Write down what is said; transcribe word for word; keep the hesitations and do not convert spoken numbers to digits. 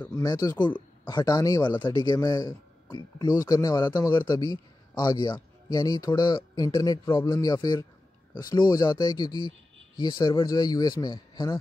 मैं तो इसको हटाने ही वाला था, ठीक है, मैं क्लोज़ करने वाला था, मगर तभी आ गया। यानी थोड़ा इंटरनेट प्रॉब्लम या फिर स्लो हो जाता है क्योंकि ये सर्वर जो है यू एस में है, है ना।